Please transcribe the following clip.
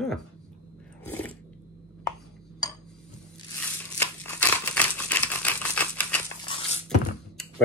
Yeah.